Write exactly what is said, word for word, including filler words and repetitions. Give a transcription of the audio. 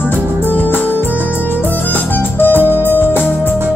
(no speech)